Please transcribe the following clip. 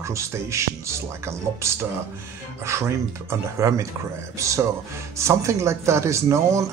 crustaceans like a lobster, a shrimp and a hermit crab. So something like that is known.